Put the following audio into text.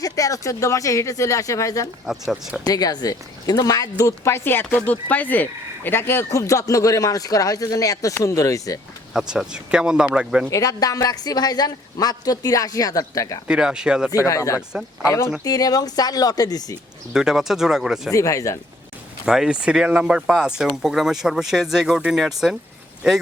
13-14 মাসে হেঁটে চলে আসে ভাইজান। আচ্ছা আচ্ছা। ঠিক আছে, কিন্তু মায়ের দুধ পাইছে, এত দুধ পাইছে, এটাকে খুব যত্ন করে মানুষ করা হয়েছে জন্য এত সুন্দর হয়েছে। আচ্ছা আচ্ছা, কেমন দাম রাখবেন? এটার দাম রাখছি ভাইজান মাত্র 83,000 টাকা। 83,000 টাকা দাম রাখছেন। এবং 3 এবং 4 লটে দিছি। দুইটা বাচ্চা জোড়া করেছেন। জি ভাইজান। ভাই, সিরিয়াল নাম্বার 5 এবং প্রোগ্রামের সর্বশেষ যে গরুটি নিয়ে আসছেন, এই।